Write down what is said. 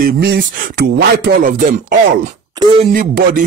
A means to wipe all of them, all anybody.